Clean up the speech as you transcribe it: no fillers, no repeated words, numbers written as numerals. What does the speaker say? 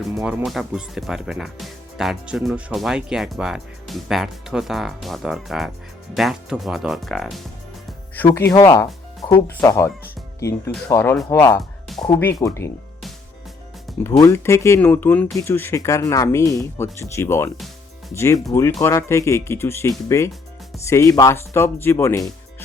মর্মটা বুঝতে পারবে না। তার জন্য সবাইকে একবার ব্যর্থতা হওয়া দরকার, ব্যর্থ হওয়া দরকার। সুখী হওয়া খুব সহজ, কিন্তু সরল হওয়া খুবই কঠিন। ভুল থেকে নতুন কিছু শেখার নামই হচ্ছে জীবন। যে ভুল করা থেকে কিছু শিখবে, সেই বাস্তব জীবনে।